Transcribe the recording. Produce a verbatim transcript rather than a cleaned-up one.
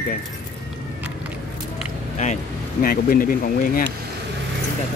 Ok. Đây, ngày của pin này pin còn nguyên ha. Chúng ta.